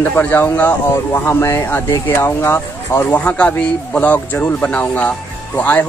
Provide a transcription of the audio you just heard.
पर जाऊंगा और वहां मैं दे के आऊँगा और वहां का भी ब्लॉग ज़रूर बनाऊंगा। तो आए।